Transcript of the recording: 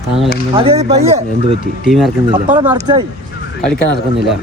താങ്കൾ എന്ത് പറ്റി? ടീം ഇറക്കുന്നില്ല, കളിക്കാൻ ഇറക്കുന്നില്ല.